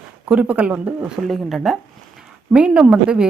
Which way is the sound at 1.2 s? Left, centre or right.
Centre.